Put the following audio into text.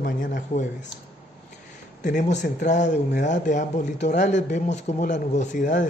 Mañana jueves. Tenemos entrada de humedad de ambos litorales, vemos cómo la nubosidad